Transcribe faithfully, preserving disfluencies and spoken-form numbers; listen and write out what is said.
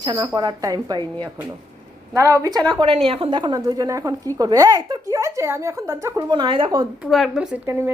বিছানা করার টাইম পাইনি এখনো। দাঁড়াও, বিছানা করে নি। এখন দেখো না দুজনে এখন কি করবে। এই তো কি হয়েছে? আমি এখন দরজা খুলবো না। এই দেখো, পুরো একদম সিটকানি।